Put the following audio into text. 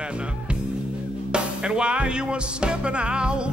And while you were slipping out.